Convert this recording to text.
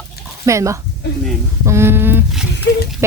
แม่นบ่ แม่น อืม